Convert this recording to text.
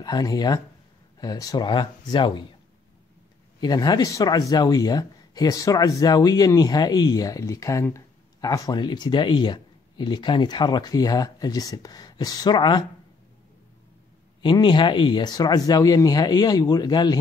الآن هي سرعة زاوية. إذا هذه السرعة الزاوية هي السرعة الزاوية النهائية اللي كان، عفوا الابتدائية اللي كان يتحرك فيها الجسم. السرعة النهائية، السرعة الزاوية النهائية، يقول قال.